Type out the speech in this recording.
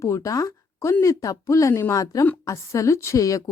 పూట కొన్ని తప్పులని మాత్రం అస్సలు చేయకూడదు.